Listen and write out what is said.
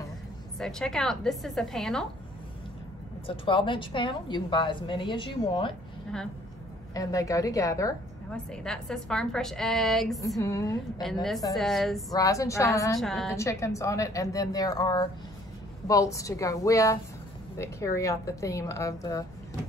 So check out, this is a panel. It's a 12-inch panel. You can buy as many as you want. And they go together. Oh, I see. That says Farm Fresh Eggs. And this says Rise and Shine, with the chickens on it. And then there are bolts to go with that carry out the theme of the